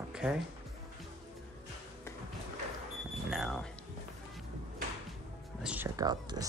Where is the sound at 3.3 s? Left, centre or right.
Centre.